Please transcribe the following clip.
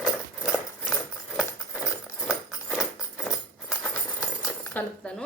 కలుపుతాను.